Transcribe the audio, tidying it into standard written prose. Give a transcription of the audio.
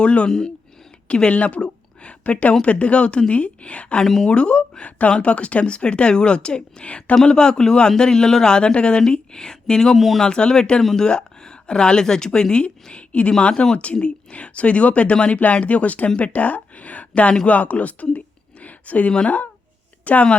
లోన్కి వెళ్ళినప్పుడు పెట్టాము, పెద్దగా అవుతుంది. అండ్ 3 తమలపాకు స్టెమ్స్ పెడితే అవి కూడా వచ్చాయి. తమలపాకులు అందరి ఇళ్ళలో రాదంట కదండి. నేను కూడా 3-4 సార్లు పెట్టాను ముందుగా, రాలేదు, చచ్చిపోయింది. ఇది మాత్రం వచ్చింది. సో ఇదిగో పెద్ద మనీ ప్లాంట్ది ఒక స్టెమ్ పెట్టా, దానికి కూడా ఆకులు వస్తుంది. సో ఇది మన చామ.